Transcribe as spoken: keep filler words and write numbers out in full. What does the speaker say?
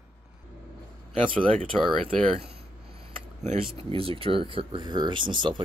That's for that guitar right there. There's music to rehearse and stuff like.